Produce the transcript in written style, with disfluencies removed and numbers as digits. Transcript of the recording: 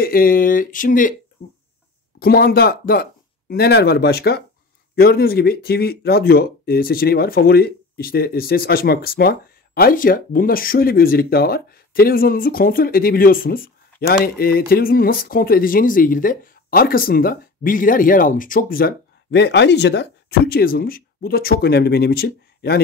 Şimdi kumandada neler var başka? Gördüğünüz gibi TV, radyo seçeneği var. Favori, işte ses açma kısmı. Ayrıca bunda şöyle bir özellik daha var. Televizyonunuzu kontrol edebiliyorsunuz. Yani televizyonu nasıl kontrol edeceğinizle ilgili de arkasında bilgiler yer almış. Çok güzel. Ve ayrıca da Türkçe yazılmış. Bu da çok önemli benim için. Yani